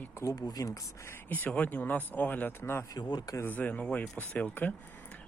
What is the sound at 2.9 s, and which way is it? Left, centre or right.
Speech, left.